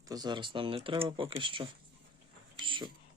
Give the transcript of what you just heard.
То зараз нам не треба поки що, щоб.